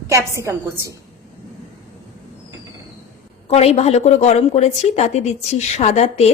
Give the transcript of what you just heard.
Capsicum কুচি। কড়াই ভালো করে গরম করেছি, তাতে দিচ্ছি সাদা তেল।